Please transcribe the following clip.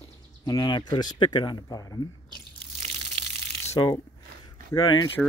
And then I put a spigot on the bottom. So we got to answer.